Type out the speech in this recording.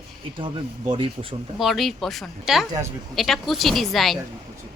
এটা হবে বডির পোর্শনটা। বডির পোর্শনটা। এটা আসবে কুচি। এটা কুচি ডিজাইন। এটা আসবে কুচি।